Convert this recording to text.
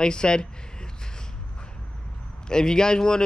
Like I said, if you guys want